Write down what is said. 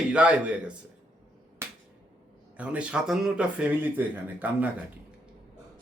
রায় হয়ে গেছে। এখন এই 57টা ফ্যামিলিতে এখানে কান্নাকাটি।